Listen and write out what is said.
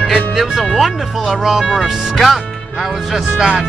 It was a wonderful aroma of skunk. I was just starting.